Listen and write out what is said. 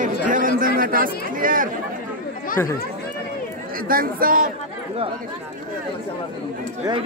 విజయవంతంగా task clear. Thums up.